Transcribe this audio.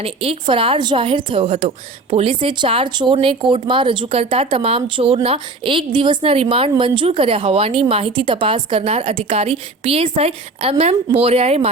અને એક ફરાર જાહેર થયો હતો. પોલીસે ચાર ચોરને કોર્ટમાં રજૂ કરતા તમામ ચોરના એક દિવસના રિમાન્ડ મંજૂર કર્યા હોવાની માહિતી તપાસ કરનાર અધિકારી પીએસઆઈ એમ મોર્યાએ.